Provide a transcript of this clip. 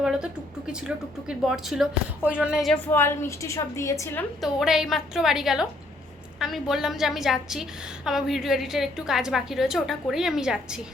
বলো তো, টুকটুকি ছিল, টুকটুকির বর ছিল, ওই জন্য এই যে ফল মিষ্টি সব দিয়েছিলাম। তো ওরা এইমাত্র বাড়ি গেল। আমি বললাম যে আমি যাচ্ছি, আমার ভিডিও এডিটের একটু কাজ বাকি রয়েছে, ওটা করেই আমি যাচ্ছি।